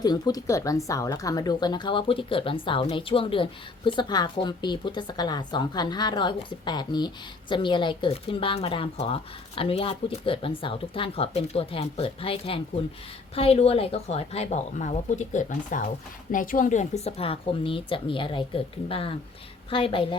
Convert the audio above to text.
ถึงผู้ที่เกิดวันเสาร์แล้วค่ะมาดูกันนะคะว่าผู้ที่เกิดวันเสาร์ในช่วงเดือนพฤษภาคมปีพุทธศักราช 2568 นี้ จะมีอะไรเกิดขึ้นบ้างมาดามขออนุญาตผู้ที่เกิดวันเสาร์ทุกท่านขอเป็นตัวแทนเปิดไพ่แทนคุณไพ่รู้อะไรก็ขอให้ไพ่บอกออกมาว่าผู้ที่เกิดวันเสาร์ในช่วงเดือนพฤษภาคมนี้จะมีอะไรเกิดขึ้นบ้างไพ่ใบแรก